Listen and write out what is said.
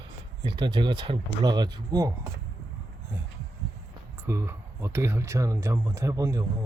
일단 제가 잘 몰라가지고 어떻게 설치하는지 한번 해본 적은.